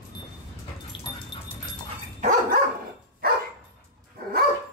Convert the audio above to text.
(no speech)